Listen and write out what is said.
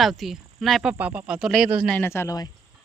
लावती नाही पप्पा, पप्पा तुला येतच नाही ना चालवाय.